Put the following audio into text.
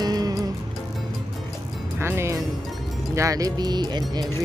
Ano yun? Jollibee and everything.